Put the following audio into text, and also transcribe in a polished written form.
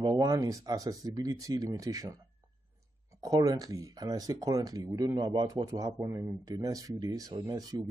Number one is accessibility limitation. Currently, and I say currently, we don't know about what will happen in the next few days or the next few.